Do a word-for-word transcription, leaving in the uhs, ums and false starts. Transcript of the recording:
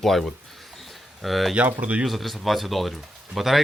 Plywood. Е, Я продаю за триста двадцять доларів. Батарейка.